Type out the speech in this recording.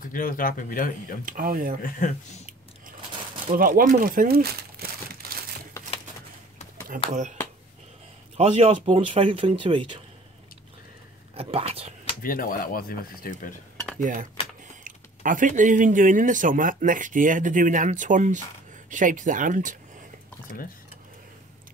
You know what's going to happen if we don't eat them. Oh, yeah. We've got one more thing. I've got a Ozzy Osbourne's favourite thing to eat. A bat. If you didn't know what that was, you must be stupid. Yeah. I think they're even doing in the summer next year, they're doing ant ones shaped to the ant. What's in this?